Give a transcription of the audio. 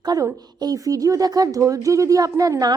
কারণ এই ভিডিও দেখার ধৈর্য যদি আপনার না